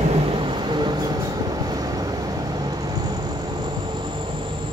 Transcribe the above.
(no speech)